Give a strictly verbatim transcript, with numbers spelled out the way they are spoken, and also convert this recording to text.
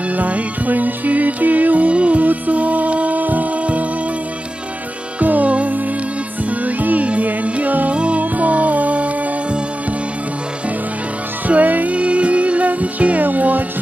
来春去俱无踪，共此一帘幽梦。谁能解我？